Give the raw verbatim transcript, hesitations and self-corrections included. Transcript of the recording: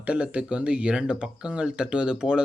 மத்தளத்துக்கு வந்து இரண்டு பக்கங்கள் தட்டுவது போல.